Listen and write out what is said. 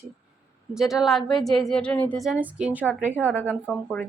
যেটা লাগবে, যে যেটা নিতে চান স্ক্রিনশট রেখে অর্ডার কনফার্ম করে।